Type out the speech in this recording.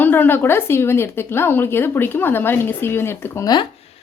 ரவுண்டாக கூட சீவி வந்து எடுத்துக்கலாம். உங்களுக்கு எது பிடிக்குமோ அந்த மாதிரி நீங்கள் சீவி வந்து எடுத்துக்கோங்க.